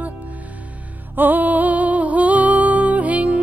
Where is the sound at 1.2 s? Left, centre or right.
Right.